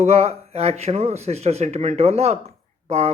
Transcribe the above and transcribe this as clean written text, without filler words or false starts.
Action, sister sentiment వల్ల బాగా.